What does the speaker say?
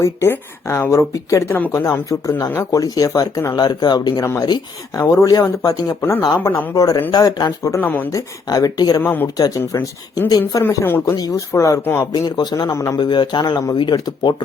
போயிட்டு ஒரு பிக் எடுத்து நமக்கு வந்து அமுச்சு விட்டுருந்தாங்க. கோழி சேஃபாக இருக்குது, நல்லா இருக்குது அப்படிங்கிற மாதிரி. ஒரு வழியாக வந்து பார்த்தீங்க அப்படின்னா நாம நம்மளோட ரெண்டாவது டிரான்ஸ்போர்ட்டும் நம்ம வந்து வெற்றிகரமாக முடிச்சாச்சுங்க ஃப்ரெண்ட்ஸ். இந்த இன்ஃபர்மேஷன் உங்களுக்கு வந்து யூஸ்ஃபுல்லாக இருக்கும் அப்படிங்கிறக்கோசம் தான் நம்ம சேனல் நம்ம வீடியோ எடுத்து போட்டு.